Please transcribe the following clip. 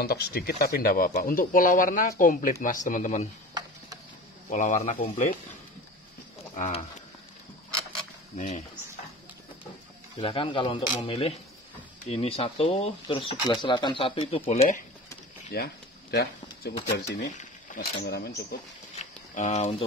Rontok sedikit tapi tidak apa-apa. Untuk pola warna komplit, Mas, teman-teman. Pola warna komplit. Nah, nih. Silahkan kalau untuk memilih ini satu, terus sebelah selatan satu itu boleh. Ya, udah cukup dari sini, Mas kameramen cukup. Untuk